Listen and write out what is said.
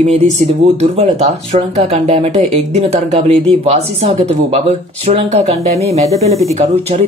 මේදී සිදු වූ දුර්වලතා ශ්‍රී ලංකා කණ්ඩායමට එක්දින තරගාවලියේදී වාසි සහගත වූ බව ශ්‍රී ලංකා කණ්ඩායමේ මැද පෙළ පිතිකරු චරිත්.